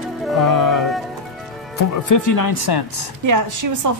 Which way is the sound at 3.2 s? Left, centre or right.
Right.